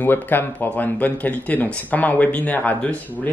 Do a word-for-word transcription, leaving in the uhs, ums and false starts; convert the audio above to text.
Webcam pour avoir une bonne qualité. Donc c'est comme un webinaire à deux si vous voulez.